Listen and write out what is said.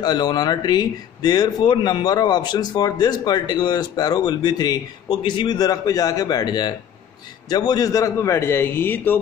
Alone on a tree, therefore number of options for this particular sparrow will be 3। वो किसी भी दरख्त पे जाके बैठ जाए, जब वो जिस दरख्त पे बैठ जाएगी तो।